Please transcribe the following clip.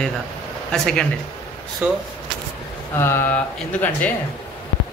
లేదా అది secondary. So ఎందుకంటే.